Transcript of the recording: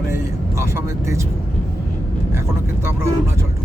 এই আসামের তেজপুর, এখনও কিন্তু আমরা অরুণাচল।